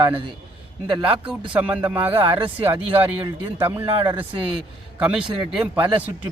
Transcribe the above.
ஆனது. இந்த log out சம்பந்தமாக அரசு அதிகாரிகள்ட்டையும் தமிழ்நாடு அரசு கமிஷனர்கிட்டையும் பல சுற்று.